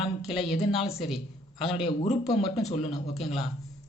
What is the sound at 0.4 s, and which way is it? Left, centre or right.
Speech, centre.